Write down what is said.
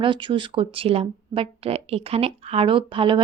Choose করছিলাম, but এখানে আরও ভালো।